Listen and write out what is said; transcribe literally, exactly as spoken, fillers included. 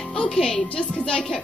Okay, just because I kept